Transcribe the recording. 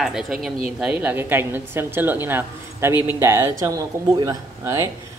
Để cho anh em nhìn thấy là cái cành nó xem chất lượng như nào. Tại vì mình để trong nó cũng bụi mà. Đấy.